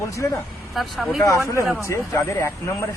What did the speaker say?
বলছিলে না, তার সামনেই প্রমাণ ওটা আসলে হচ্ছে পেলাম আমরা। যাদের এক নম্বরে।